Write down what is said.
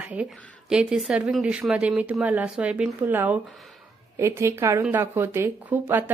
आहे. येथे सर्विंग डिशमध्ये मी तुम्हाला सोयाबीन पुलाव येथे काढून दाखवते. खूप आता.